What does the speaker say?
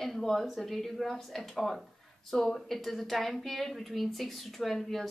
Involves the radiographs at all. So it is a time period between 6 to 12 years.